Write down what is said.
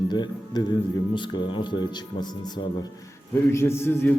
De dediğiniz gibi muskaların ortaya çıkmasını sağlar. Ve ücretsiz yıl